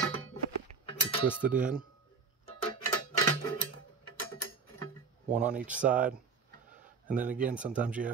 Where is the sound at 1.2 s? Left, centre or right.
Centre.